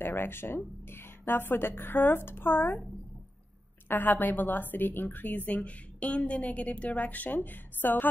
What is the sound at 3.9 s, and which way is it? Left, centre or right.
A woman's voice, left.